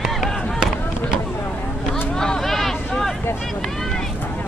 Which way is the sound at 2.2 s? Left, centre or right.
Centre.